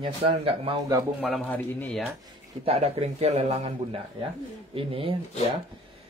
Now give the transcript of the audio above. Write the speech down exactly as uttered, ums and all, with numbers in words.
Nyesel nggak mau gabung malam hari ini ya. Kita ada keringkel lelangan Bunda ya. Ini ya.